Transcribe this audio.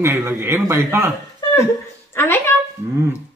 Này là ghẻ nó bay hết rồi. À, lấy không? Ừ.